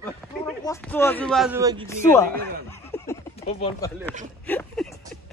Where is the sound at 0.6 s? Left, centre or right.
Centre.